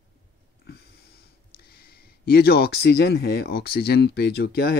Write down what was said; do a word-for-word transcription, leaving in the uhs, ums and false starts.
ये जो ऑक्सीजन है, ऑक्सीजन पे जो क्या है।